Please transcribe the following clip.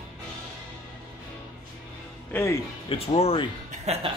Hey, it's Rory.